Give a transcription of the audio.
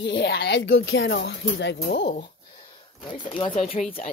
Yeah, that's good kennel. He's like, whoa. You want some treats?